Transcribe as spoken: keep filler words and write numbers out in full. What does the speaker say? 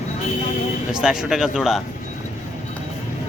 চারশো টাকা জোড়া।